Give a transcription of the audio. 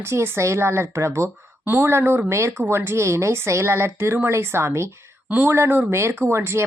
ஒன்றிய செயலாளர் பிரபு, மூலனூர் மேற்கு ஒன்றிய இணை செயலாளர் திருமலைசாமி, மூலனூர் மேற்கு ஒன்றிய